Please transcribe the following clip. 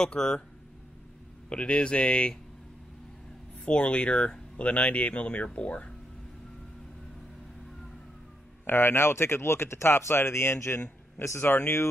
Stroker, but it is a 4-liter with a 98 millimeter bore. All right, now we'll take a look at the top side of the engine. This is our new